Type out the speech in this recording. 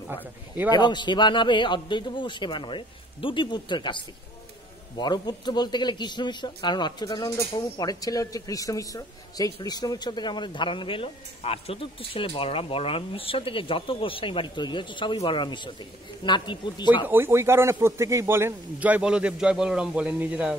আচ্ছা, এবার এবং সেবা নামে অদ্বৈতবাবু সেবা নামে দুটি পুত্রের কাছ থেকে। বড় পুত্র বলতে গেলে কৃষ্ণ মিশ্র, কারণ অচ্যুতানন্দ প্রভু পরের ছেলে হচ্ছে কৃষ্ণ মিশ্র, সেই কৃষ্ণ মিশ্র থেকে আমাদের ধারান এলো। আর চতুর্থ ছেলে বলরাম, বলরাম মিশ্র থেকে যত গোস্বামী বাড়ি তৈরি হয়েছে সবই বলরাম মিশ্র থেকে, নাতি পুতি। ওই কারণে প্রত্যেকেই বলেন জয় বলদেব জয় বলরাম বলেন নিজেরা।